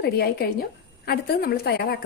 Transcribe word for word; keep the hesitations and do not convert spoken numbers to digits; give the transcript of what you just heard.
റെഡിയായി കഴിഞ്ഞു. അടുത്തത് നമ്മൾ തയ്യാറാക്കുന്നത്.